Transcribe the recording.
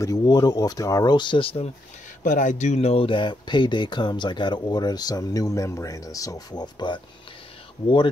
Water off the RO system. But I do know that payday comes, I got to order some new membranes and so forth. But water